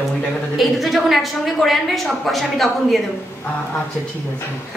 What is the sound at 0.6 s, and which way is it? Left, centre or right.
A woman's voice, centre.